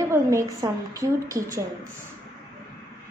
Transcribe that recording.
We'll make some cute keychains.